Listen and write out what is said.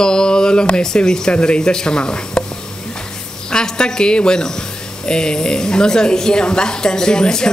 Todos los meses, viste, Andreita llamaba. Hasta que, bueno, no que dijeron, basta, Andrea, no.